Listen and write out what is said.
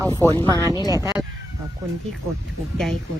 เอาฝนมานี่แหละถ้าขอบคุณที่กดถูกใจกด